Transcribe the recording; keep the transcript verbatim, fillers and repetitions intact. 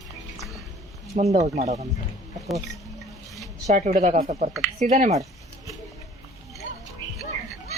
ಮುಂದೆ ಹೋಗಿ ಮಾಡೋದು ಅಥವಾ ಶಾರ್ಟ್ ಹಿಡಿದಾಗ ಹಾಕಕ್ಕೆ ಬರ್ತದೆ. ಸೀದಾನೆ ಮಾಡು.